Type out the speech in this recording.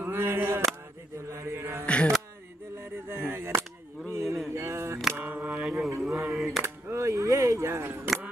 Oh yeah.